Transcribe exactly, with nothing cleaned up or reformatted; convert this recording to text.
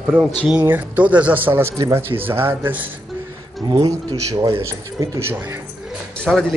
Prontinha, todas as salas climatizadas. Muito joia, gente, muito joia. Sala de